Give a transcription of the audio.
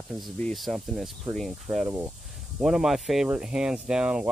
Happens to be something that's pretty incredible. One of my favorite, hands down,